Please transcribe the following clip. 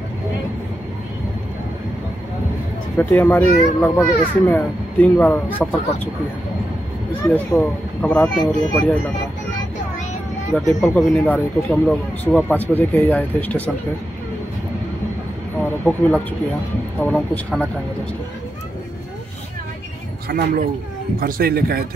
बेटी हमारी लगभग एसी में 3 बार सफ़र कर चुकी है, इसलिए इसको घबराहट नहीं हो रही है, बढ़िया ही लग रहा है। इधर डिम्पल को भी नींद आ रही है क्योंकि हम लोग सुबह 5 बजे के ही आए थे स्टेशन पे और भूख भी लग चुकी है। अब हम कुछ खाना खाएंगे दोस्तों। खाना हम लोग घर से ही लेके आए थे।